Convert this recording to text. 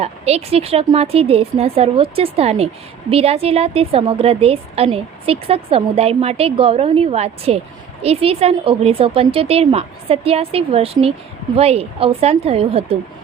એક શિક્ષકમાંથી દેશના સર્વોચ્ચ સ્થાને બિરાજેલા તે સમગ્ર દેશ અને શિક્ષક સમુદાય માટે ગૌરવની વાત છે. ઈસવીસન 1975માં 87 વર્ષની વયે અવસાન થયું હતું.